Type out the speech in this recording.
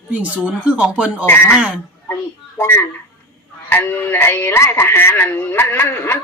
วิ่งศูนย์คือของเพิ่นออกมา อันจ้า อันไอ้ไล่ทหารอันมัน